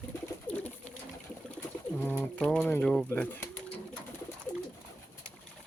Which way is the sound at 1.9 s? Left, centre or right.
Left.